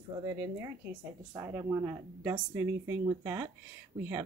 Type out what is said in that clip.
Throw that in there in case I decide I want to dust anything with that. We have